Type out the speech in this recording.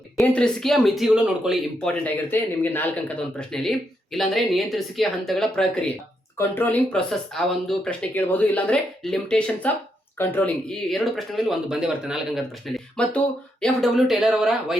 ನಿಯಂತ್ರಿಸಿಕೆಯ ಮಿತಿಗಳು ನೋಡ್ಕೊಳ್ಳಿ, ಇಂಪಾರ್ಟೆಂಟ್ ಆಗಿರುತ್ತೆ ನಿಮಗೆ 4 ಅಂಕದ ಒಂದು ಪ್ರಶ್ನೆಯಲ್ಲಿ. ಇಲ್ಲಾಂದ್ರೆ ನಿಯಂತ್ರಿಸಿಕೆಯ ಹಂತಗಳ ಪ್ರಕ್ರಿಯೆ, ಕಂಟ್ರೋಲಿಂಗ್ ಪ್ರೊಸೆಸ್, ಆ ಒಂದು ಪ್ರಶ್ನೆ ಕೇಳಬಹುದು. ಇಲ್ಲಾಂದ್ರೆ limitations of controlling, ಈ ಎರಡು ಪ್ರಶ್ನೆಗಳಲ್ಲಿ ಒಂದು ಬಂದೇ ಬರುತ್ತೆ 4 ಅಂಕದ ಪ್ರಶ್ನೆಯಲ್ಲಿ. ಮತ್ತು FW Taylor ಅವರ.